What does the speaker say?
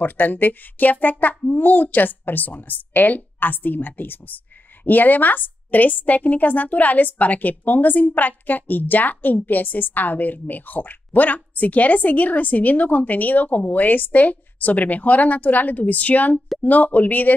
Importante que afecta a muchas personas, el astigmatismo. Y además, tres técnicas naturales para que pongas en práctica y ya empieces a ver mejor. Bueno, si quieres seguir recibiendo contenido como este sobre mejora natural de tu visión, no olvides